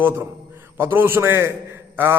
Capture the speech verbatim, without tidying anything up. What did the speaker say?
സ്തോത്രം. പത്രോസിനെ ആ,